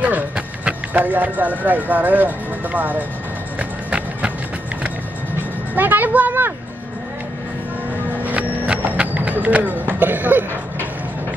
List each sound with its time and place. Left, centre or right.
0.7 s speech: right
3.5 s music: right
5.8 s speech: right
8.3 s a sound: right